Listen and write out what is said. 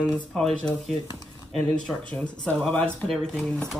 Polygel kit, and instructions. So I just put everything in this box.